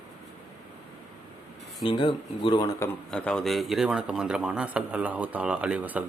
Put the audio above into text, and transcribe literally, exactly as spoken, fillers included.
நீங்கள் குரு வணக்கம், அதாவது இறை வணக்க மந்திரமான சல் அல்லாஹு தாலா அலி வசல்.